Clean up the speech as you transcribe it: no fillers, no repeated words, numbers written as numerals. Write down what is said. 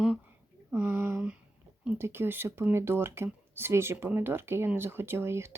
Такі ось помідорки. Свіжі помідорки, я не захотіла їх.